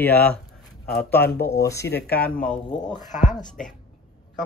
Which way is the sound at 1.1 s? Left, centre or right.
Left.